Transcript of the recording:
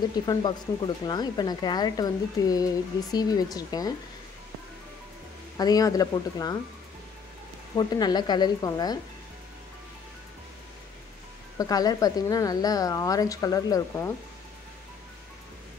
Tiffin பாக்ஸ்க்கும் கொடுக்கலாம். இப்போ நான் கேரட்டை வந்து இப்படி சீவி வச்சுருக்கேன், அதையும் அதில் போட்டுக்கலாம். போட்டு நல்லா கிளறிக்கோங்க. இப்போ கலர் பார்த்திங்கன்னா நல்லா ஆரஞ்சு கலரில் இருக்கும்.